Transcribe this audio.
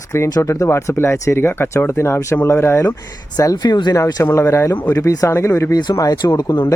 Screenshot എടുത്ത് വാട്സപ്പിൽ അയച്ചു തരിക. കച്ചവടത്തിന് ആവശ്യമുള്ളവരായാലും സെൽഫ് യൂസിന് ആവശ്യമുള്ളവരായാലും ഒരു പീസാണെങ്കിൽ ഒരു പീസും അയച്ചു കൊടുക്കുന്നുണ്ട്.